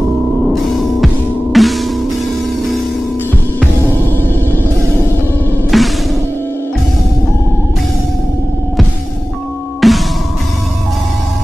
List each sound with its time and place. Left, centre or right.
0.5 s music: centre
3.8 s music: left
5.7 s music: centre
9.8 s music: centre